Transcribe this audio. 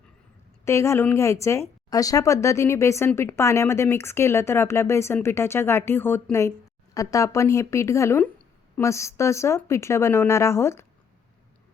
ते घालून घ्यायचे. अशा पद्धतीने बेसन पीठ पाण्यामध्ये मिक्स केलं तर आपल्या बेसन पिठाच्या गाठी होत नाहीत. आता आपण हे पीठ घालून मस्त असं पिठलं बनवणार आहोत.